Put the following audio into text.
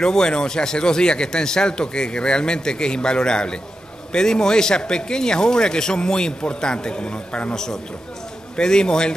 Pero bueno, ya hace 2 días que está en Salto, que realmente que es invalorable. Pedimos esas pequeñas obras que son muy importantes para nosotros. Pedimos el